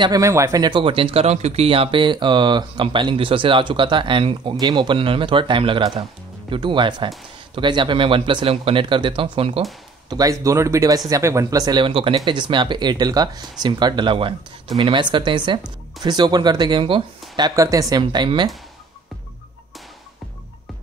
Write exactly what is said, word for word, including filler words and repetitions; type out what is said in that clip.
यहाँ पे मैं वाईफाई नेटवर्क को चेंज कर रहा हूँ क्योंकि यहाँ पे कंपाइलिंग रिसोर्सेज आ चुका था and game open होने में थोड़ा टाइम लग रहा था due to wifi. तो गाइज यहाँ पे मैं one plus eleven को कनेक्ट कर देता हूँ फ़ोन को। तो गाइज दोनों भी डिवाइसेस यहाँ पे one plus eleven को कनेक्ट है, जिसमें यहाँ पे एयरटेल का सिम कार्ड डला हुआ है। तो मिनिमाइज करते हैं इसे, फिर से ओपन करते हैं गेम को, टैप करते हैं सेम टाइम में।